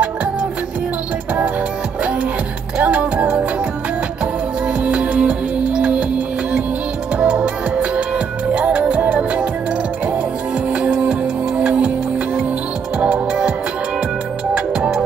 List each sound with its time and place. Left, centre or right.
2.8 s music: right
4.6 s music: right
10.7 s music: right
13.0 s music: centre
14.5 s music: right